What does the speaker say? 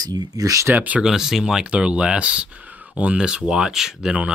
Your steps are going to seem like they're less on this watch than on